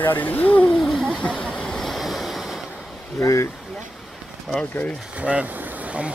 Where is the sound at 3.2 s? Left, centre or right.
Left.